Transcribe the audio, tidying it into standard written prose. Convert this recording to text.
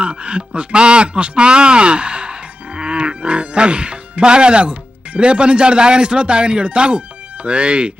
కృష్ణ కృష్ణ. తాగు, బాగా తాగు. రేపటి నుంచి ఆడు తాగనిస్తాడో తాగనియాడు, తాగు. రేయ్.